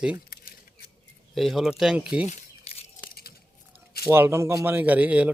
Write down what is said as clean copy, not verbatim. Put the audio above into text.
এই হলো ট্যাঙ্কি, ওয়ালটন কোম্পানির গাড়ি। এই হলো।